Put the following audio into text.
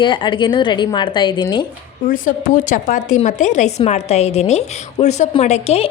ಅಡುಗೆನೂ ready ಮಾಡ್ತಾ ಇದ್ದೀನಿ. ಉಳ್ಸೊಪ್ಪು, ಚಪಾತಿ ಮತ್ತು ರೈಸ್ ಮಾಡ್ತಾ ಇದ್ದೀನಿ. ಉಳ್ಸೊಪ್ಪು ಮಾಡೋಕ್ಕೆ.